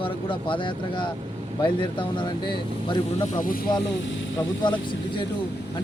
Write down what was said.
వరకు కూడా పాదయాత్రగా బయలుదేరుతూ ఉన్నారంటే మరి ఇప్పుడున్న ప్రభుత్వాలకు సిగ్గుచేటు.